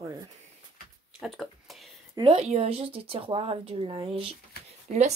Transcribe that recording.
En tout cas, là, il y a juste des tiroirs avec du linge. Là,